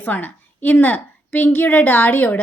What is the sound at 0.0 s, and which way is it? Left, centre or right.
A woman's voice, left.